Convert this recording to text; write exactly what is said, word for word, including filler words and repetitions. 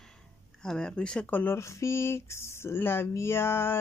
A ver, dice color fix, labial.